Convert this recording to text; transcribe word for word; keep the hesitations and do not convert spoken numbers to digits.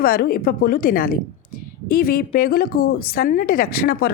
వారు ఇప్పపూలు తినాలి. ఇవి పేగులకు సన్నటి రక్షణ పొర.